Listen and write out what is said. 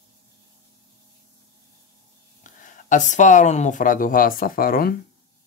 أسفار مفردها سفر.